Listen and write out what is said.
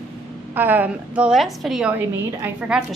The last video I made, I forgot to